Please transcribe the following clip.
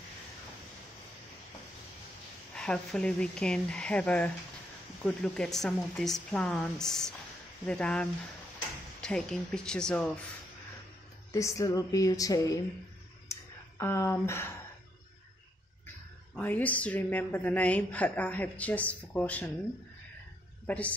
Hopefully we can have a good look at some of these plants that I'm taking pictures of. This little beauty, I used to remember the name, but I have just forgotten. But it's